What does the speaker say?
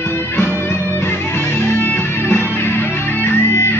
(no speech)